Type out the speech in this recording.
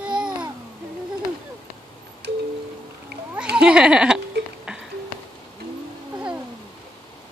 Yeah.